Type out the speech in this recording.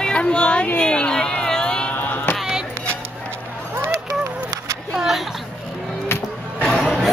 I'm vlogging. Are you really? Hi. Oh my god.